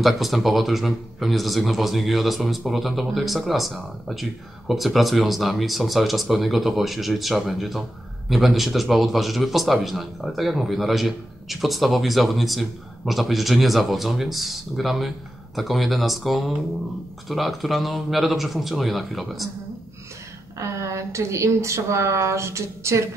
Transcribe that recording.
Tak postępował, to już bym pewnie zrezygnował z nich i odesłałbym z powrotem do młodej ekstraklasy. A ci chłopcy pracują z nami, są cały czas w pełnej gotowości, jeżeli trzeba będzie, to nie będę się też bał odważyć, żeby postawić na nich. Ale tak jak mówię, na razie ci podstawowi zawodnicy, można powiedzieć, że nie zawodzą, więc gramy taką jedenastką, która no w miarę dobrze funkcjonuje na chwilę obecną. Czyli im trzeba życzyć cierpliwości.